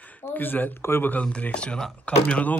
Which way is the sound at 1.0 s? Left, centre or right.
Left.